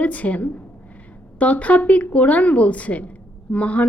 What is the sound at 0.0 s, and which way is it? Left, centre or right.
A woman's voice, left.